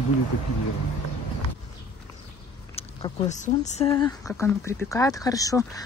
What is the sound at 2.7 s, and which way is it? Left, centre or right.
Speech, centre.